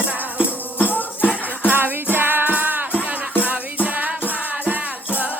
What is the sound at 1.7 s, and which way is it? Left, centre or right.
Music, right.